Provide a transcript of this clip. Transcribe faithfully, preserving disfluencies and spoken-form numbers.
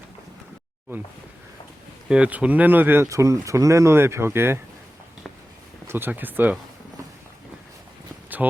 예, 존 레논의, 존, 존 레논의 벽에 도착했어요. 저.